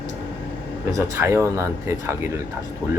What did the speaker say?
그래서 자연한테 자기를 다시 돌려.